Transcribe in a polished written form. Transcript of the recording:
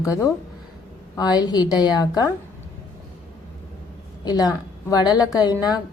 Oil heat అయ్యాక ఇలా వడలకైనా.